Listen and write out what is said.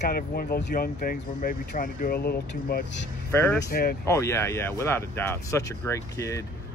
Kind of one of those young things where maybe trying to do a little too much. Ferris? In his head. Oh, yeah, without a doubt. Such a great kid.